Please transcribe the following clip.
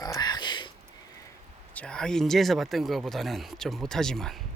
저기 인제에서 봤던 거보다는 좀 못하지만.